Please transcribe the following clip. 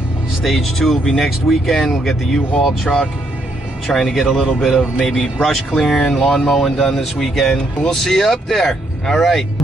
Stage 2 will be next weekend. We'll get the U-Haul truck, trying to get a little bit of maybe brush clearing, lawn mowing done this weekend. We'll see you up there. All right.